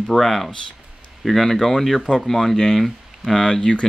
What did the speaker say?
Browse. You're going to go into your Pokemon game. You can